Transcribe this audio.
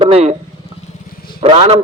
ప్రాణం.